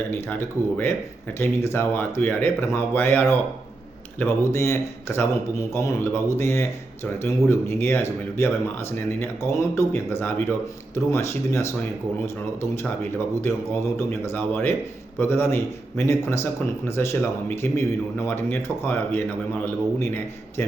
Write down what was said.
အနေအထားတစ်ခုကိုပဲထိန်းပြီးကစားသွားတွေ့ရတယ်။ပထမပွဲကတော့လီဗာပူးတင်းရဲ့ကစားပုံပုံမကောင်းမလို့လီဗာပူးတင်းရဲ့ကျွန်တော်သွင်းဂိုးတွေကိုမြင်ခဲ့ရဆိုမယ်လို့ဒုတိယပိုင်းမှာအာဆင်နယ်အနေနဲ့အကောင်းဆုံးတုံ့ပြန်ကစားပြီးတော့သူတို့မှာရှိသမျှစွမ်းရည်အကုန်လုံးကျွန်တော်တို့အသုံးချပြီးလီဗာပူးတင်းကိုအကောင်းဆုံးတုံ့ပြန်ကစားသွားတယ်။ပွဲကစားနေမိနစ်89 88လောက်မှာမီခေမီရီနိုနဝတီနဲ့ထွက်ခွာရပြီးတဲ့နောက်ပိုင်းမှာတော့လီဗာပူးအနေနဲ့ပြန်